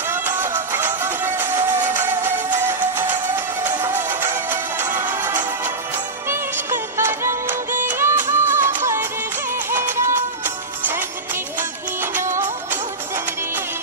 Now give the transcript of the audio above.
इश्क का रंग यहाँ पर गहरा, चढ़ के कभी ना उतरे।